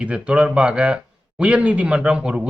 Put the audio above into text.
இது தொடர்பாக உயர்நீதிமன்றம் ஒரு